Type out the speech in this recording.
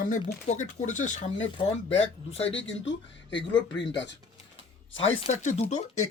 সামনে বুক পকেট করেছে, সামনে ফ্রন্ট ব্যাক দু সাইডে কিন্তু এগুলোর প্রিন্ট আছে। সাইজ থাকছে দুটো।